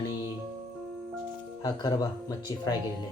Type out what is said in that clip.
आणि हा खरबा मच्छी फ्राय केलेली आहे.